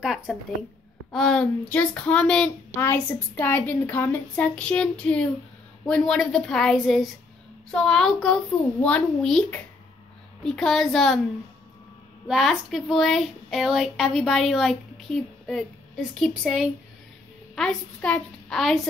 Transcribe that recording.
Got something. Just comment I subscribed in the comment section to win one of the prizes. So I'll go for 1 week because last giveaway, like everybody keep saying I subscribed, I